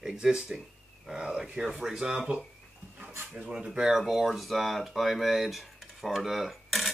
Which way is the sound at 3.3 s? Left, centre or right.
Right.